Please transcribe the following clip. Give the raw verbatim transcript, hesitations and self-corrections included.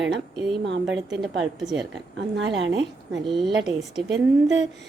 വേണം ഈ മാമ്പഴത്തിന്റെ പൾപ്പ് ചേർക്കാൻ, എന്നാലാണ് നല്ല ടേസ്റ്റ്. വെന്ത്.